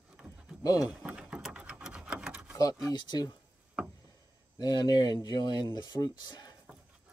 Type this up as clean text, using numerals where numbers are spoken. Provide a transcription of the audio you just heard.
Boom. Caught these two down there enjoying the fruits.